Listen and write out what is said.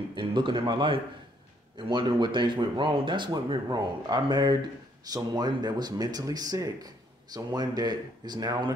And looking at my life and wondering what things went wrong, that's what went wrong. I married someone that was mentally sick, someone that is now on a